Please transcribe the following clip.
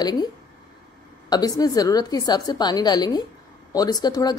डालेंगे। अब इसमें ज़रूरत के हिसाब से पानी डालेंगे और इसका थोड़ा